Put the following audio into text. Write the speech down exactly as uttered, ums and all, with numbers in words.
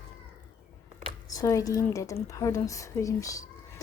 Söyleyeyim dedim. Pardon, söyleyeyim.